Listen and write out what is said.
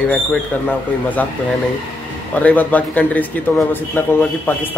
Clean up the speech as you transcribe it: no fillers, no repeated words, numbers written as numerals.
Evacuate करना कोई मजाक तो है नहीं। और रही बात बाकी कंट्रीज़ की, तो मैं बस इतना कहूँगा कि पाकिस्तान।